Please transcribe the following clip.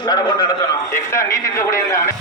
கடை போட்டு நடத்தணும். எக்ஸ்ட்ரா நீட்டிக்கக்கூடிய இந்த.